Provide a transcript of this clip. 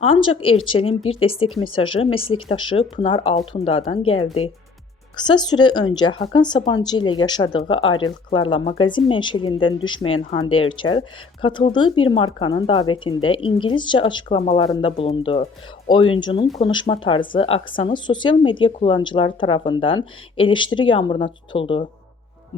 Ancak Erçel'in bir destek mesajı meslektaşı Pınar Altundağ'dan geldi. Kısa süre önce Hakan Sabancı ile yaşadığı ayrılıklarla magazin manşetinden düşmeyen Hande Erçel, katıldığı bir markanın davetinde İngilizce açıklamalarında bulundu. Oyuncunun konuşma tarzı, aksanı sosyal medya kullanıcıları tarafından eleştiri yağmuruna tutuldu.